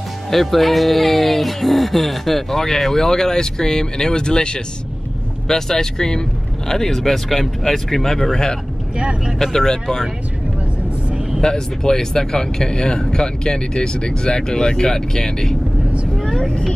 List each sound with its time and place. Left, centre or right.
0.3 s speech: centre
8.9 s speech: right
9.4 s speech: centre
11.4 s speech: centre